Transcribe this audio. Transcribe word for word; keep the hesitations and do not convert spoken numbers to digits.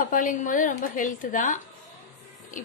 பப்பாளிங்கும் போது ரொம்ப ஹெல்த்து தான்.